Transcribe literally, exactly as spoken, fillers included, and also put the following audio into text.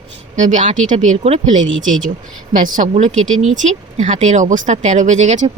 আটিটা বের করে ফেলে দিয়েছি। এই যে ব্যাস সবগুলো কেটে নিয়েছি। হাতের অবস্থা তেরো বেজে গেছে।